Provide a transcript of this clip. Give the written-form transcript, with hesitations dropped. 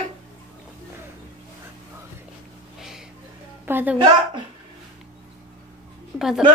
By the way.